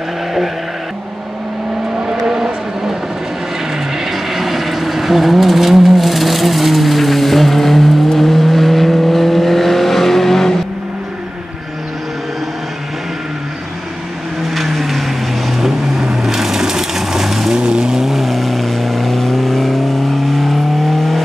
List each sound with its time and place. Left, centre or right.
2.0 s vehicle: centre
4.0 s vehicle: centre
14.5 s vehicle: centre
17.6 s vehicle: centre
18.0 s vehicle: centre